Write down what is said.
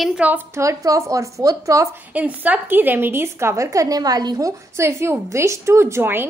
Prof, third prof और fourth prof, इन सब की रेमेडीज कवर करने वाली हूँ। So if you wish to join